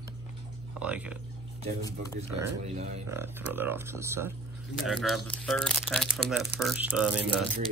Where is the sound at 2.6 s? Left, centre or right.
Centre.